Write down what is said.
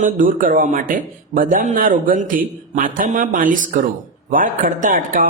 દૂર કરવા માટે બદામના રોગનથી માથામાં માલિશ કરો. વાળ ખરતા અટકાવવા.